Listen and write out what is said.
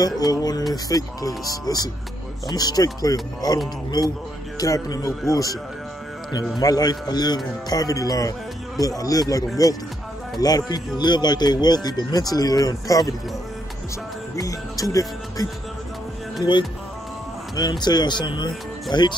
Or one of them fake players. That's it. I'm a straight player. I don't do no capping and no bullshit. You know, in my life, I live on the poverty line, but I live like I'm wealthy. A lot of people live like they're wealthy, but mentally they're on the poverty line. So we two different people. Anyway, man, I'm gonna tell y'all something, man. I hate to